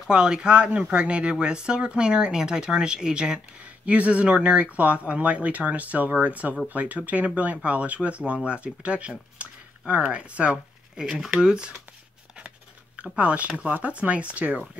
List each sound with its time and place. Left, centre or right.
0.1 s speech: centre